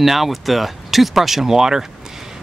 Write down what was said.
Now with the toothbrush and water,